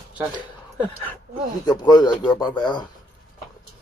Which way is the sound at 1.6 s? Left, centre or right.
Centre.